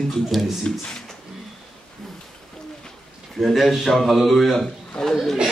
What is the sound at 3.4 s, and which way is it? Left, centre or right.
A man's voice, centre.